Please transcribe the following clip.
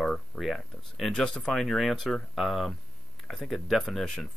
reactance. And justifying your answer, I think a definition.